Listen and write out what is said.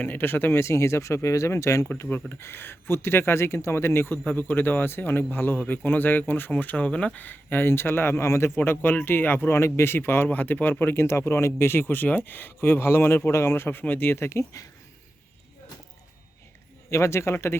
এটার সাথে ম্যাচিং হিজাব সব পেয়ে যাবেন। জয়েন করতে বোরকাটা প্রতিটা কাজে কিন্তু আমাদের নিখুঁতভাবে করে দেওয়া আছে, অনেক ভালোভাবে, কোনো জায়গায় কোনো সমস্যা হবে না ইনশাল্লাহ। আমাদের প্রোডাক্ট কোয়ালিটি আপুর অনেক বেশি পাওয়ার, হাতে পাওয়ার পরে কিন্তু আপুর অনেক বেশি খুশি হয়। খুবই ভালো মানের প্রোডাক্ট আমরা সবসময় দিয়ে থাকি। এবার যে কালারটা।